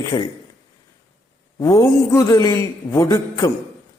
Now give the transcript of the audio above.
ஓங்குதலில் ஒடுக்கம்.